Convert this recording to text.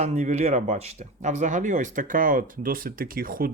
Нівеліра бачите. А взагалі ось така от досить таки.